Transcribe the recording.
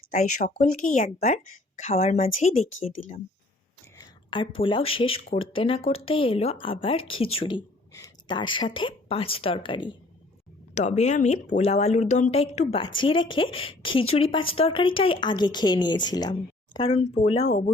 তাই সকলকেই একবার খাওয়ার মাঝেই দেখিয়ে দিলাম। আর পোলাও শেষ করতে না করতেই এলো আবার খিচুড়ি, তার সাথে পাঁচ তরকারি। তবে আমি পোলাও আলুর দমটা একটু বাঁচিয়ে রেখে খিচুড়ি পাঁচ তরকারিটাই আগে খেয়ে নিয়েছিলাম, কারণ পোলাও।